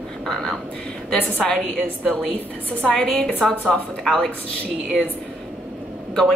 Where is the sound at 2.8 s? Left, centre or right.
Centre.